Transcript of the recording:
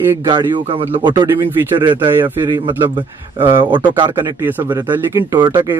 एक गाड़ियों का मतलब auto dimming feature रहता है या फिर मतलब auto car connect ये सब रहता है, लेकिन टोयोटा के